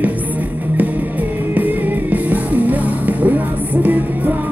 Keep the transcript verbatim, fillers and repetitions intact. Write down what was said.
Она расцветала.